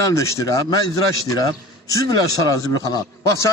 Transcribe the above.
Mən də işləyirəm, mən icra işləyirəm. Siz bilərsiniz Saran Zibilxana. Bax.